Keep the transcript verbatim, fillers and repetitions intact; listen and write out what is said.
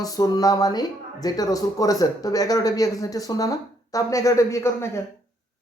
সুন্নাহ মানে যেটা রসুল করেছেন। তবে এগারোটা বিয়ে করেছেন, এটা সুন্নাহ না? তা আপনি এগারোটা বিয়ে করেন না কেন?